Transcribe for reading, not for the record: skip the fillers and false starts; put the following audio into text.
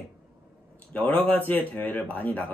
여러 가지의 대회를 많이 나가.